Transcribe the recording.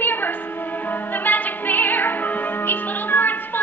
Mirrors, the magic there, each little bird's full.